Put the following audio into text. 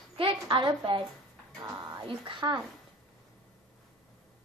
Get out of bed. You can't.